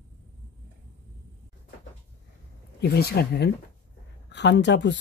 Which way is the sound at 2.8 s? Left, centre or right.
Left.